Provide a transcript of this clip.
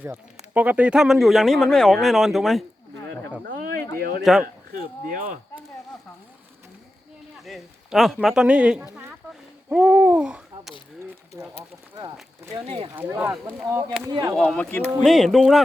ปกติถ้ามันอยู่อย่างนี้มันไม่ออกแน่นอนถูกไหม น้อยเดียว ครับ คืบเดียว เอามาตอนนี้อีกโอ้ เดี๋ยวนี้หันรากมันออกอย่างเงี้ย ออกมากินปุ๋ย นี่ดูราก